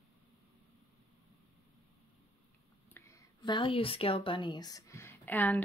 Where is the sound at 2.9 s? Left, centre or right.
Centre.